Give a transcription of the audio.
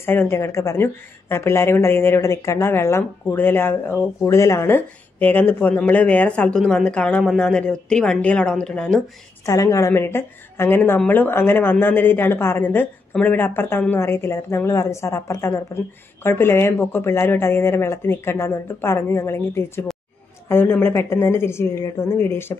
വന്നിട്ട് ഞങ്ങൾക്ക് പറഞ്ഞു, പിള്ളേരെ കൊണ്ട് അധികം നേരം ഇവിടെ നിൽക്കണ്ട, വെള്ളം കൂടുതലാണ്, വേഗം പോകും. നമ്മൾ വേറെ സ്ഥലത്തുനിന്ന് വന്ന് കാണാൻ വന്നാന്ന് ഒത്തിരി വണ്ടികൾ അവിടെ വന്നിട്ടുണ്ടായിരുന്നു സ്ഥലം കാണാൻ വേണ്ടിയിട്ട്. അങ്ങനെ നമ്മളും അങ്ങനെ വന്നാന്ന് കരുതിയിട്ടാണ് പറഞ്ഞത്. നമ്മളിവിടെ അപ്പുറത്താണെന്നൊന്നും അറിയത്തില്ല. അപ്പം ഞങ്ങൾ പറഞ്ഞു സാർ അപ്പുറത്താന്ന് പറഞ്ഞു. കുഴപ്പമില്ല, വേഗം പൊക്കോ, പിള്ളേരുമായിട്ട് അധികം നേരം വെള്ളത്തിൽ നിൽക്കണ്ടെന്ന് പറഞ്ഞിട്ട് പറഞ്ഞു. ഞങ്ങളിങ്ങനെ തിരിച്ചു പോകും. അതുകൊണ്ട് നമ്മൾ പെട്ടെന്ന് തന്നെ തിരിച്ച് വീട്ടിലോട്ട് വന്ന്. വീഡിയോ ഇഷ്ടപ്പെട്ടു.